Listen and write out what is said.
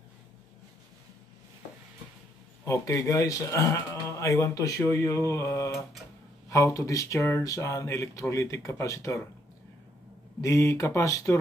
Okay guys, I want to show you how to discharge an electrolytic capacitor. The capacitor